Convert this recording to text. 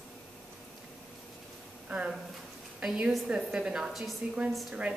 I use the Fibonacci sequence to write